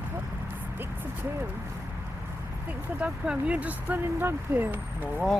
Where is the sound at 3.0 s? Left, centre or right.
Centre.